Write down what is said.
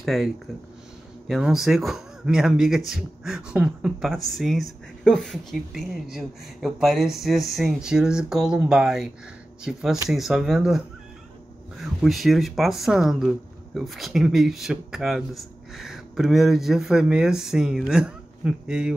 Histérica. Eu não sei como minha amiga tinha uma paciência. Eu fiquei perdido. Eu parecia assim, tiros e Columbine. Tipo assim, só vendo os tiros passando. Eu fiquei meio chocado, assim. O primeiro dia foi meio assim, né? Meio.